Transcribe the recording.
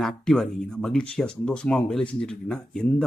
ஆக்டிவாக இருக்கீங்கன்னா, மகிழ்ச்சியாக சந்தோஷமாக அவங்க வேலை செஞ்சுட்டு இருக்கீங்கன்னா, எந்த